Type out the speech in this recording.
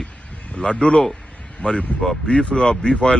లడ్డూలో మరి beef oil.